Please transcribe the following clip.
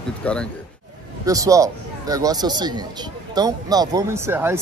Do caranguejo. Pessoal, o negócio é o seguinte. Então, nós vamos encerrar esse